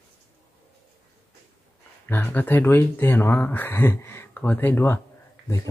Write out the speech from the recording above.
Na, koj thaij duab ib teg no, koj thaij duab.